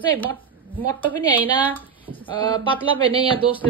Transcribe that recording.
चाहिँ मोटो पनि होइन, पातला पनि होइन। यहाँ दोस्तले।